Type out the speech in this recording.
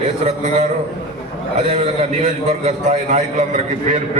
యేసురత్నం గారు, అదేవిధంగా నియోజకవర్గ స్థాయి నాయకులందరికీ పేరు.